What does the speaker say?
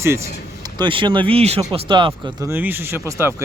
То ще новіша поставка, то новіша ще поставка.